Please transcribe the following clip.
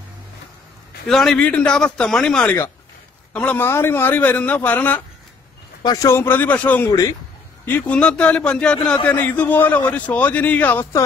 ഇതാണ് ഈ വീടിന്റെ അവസ്ഥ. മണിമാളിക. നമ്മളെ മാറി മാറി വരുന്ന ഭരണപക്ഷവും പ്രതിപക്ഷവും കൂടി ഈ കുന്നത്താല് പഞ്ചായത്തിനകത്ത് തന്നെ ഇതുപോലെ ഒരു ശോചനീയ അവസ്ഥ.